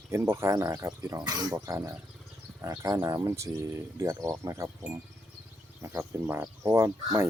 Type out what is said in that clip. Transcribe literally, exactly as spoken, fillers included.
เห็นบ่ขาหน้าครับพี่น้องเห็นบ่ขาหน้า อ่าขาหน้ามันสิเลือดออกนะครับผม นะครับเป็นบาดเพราะว่าไม้